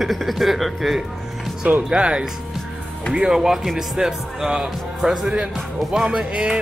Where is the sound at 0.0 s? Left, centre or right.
Centre.